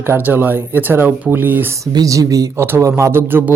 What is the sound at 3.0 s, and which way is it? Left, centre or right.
Speech, right.